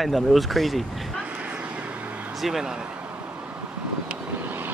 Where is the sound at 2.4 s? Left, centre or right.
Centre.